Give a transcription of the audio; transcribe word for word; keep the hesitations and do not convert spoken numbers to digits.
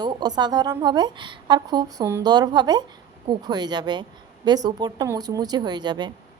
অসাধারণ হবে আর খুব সুন্দরভাবে কুক হয়ে যাবে, বেশ উপরটা মুচমুচে হয়ে যাবে।